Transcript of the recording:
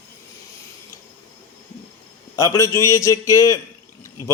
આપણે જોઈએ છે કે.